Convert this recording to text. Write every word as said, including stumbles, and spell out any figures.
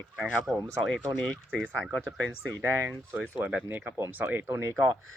นะครับผมเสาเอกต้นนี้สีสันก็จะเป็นสีแดงสวยๆแบบนี้ครับผมเสาเอกต้นนี้ก็